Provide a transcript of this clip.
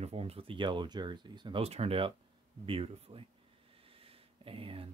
Uniforms with the yellow jerseys, and those turned out beautifully. And